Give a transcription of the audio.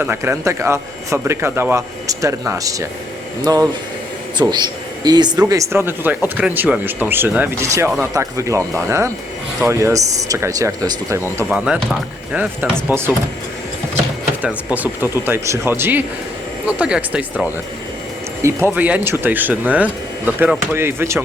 Nakrętek, a fabryka dała 14. No cóż. I z drugiej strony tutaj odkręciłem już tą szynę, widzicie, ona tak wygląda, nie? To jest, czekajcie, jak to jest tutaj montowane? Tak, nie? W ten sposób to tutaj przychodzi, no tak jak z tej strony. I po wyjęciu tej szyny, dopiero po jej wyciągnięciu,